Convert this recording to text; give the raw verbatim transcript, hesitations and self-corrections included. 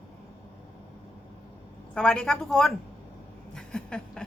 สวัสดีครับทุกคน